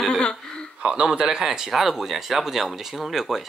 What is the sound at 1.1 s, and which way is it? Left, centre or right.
Speech, centre.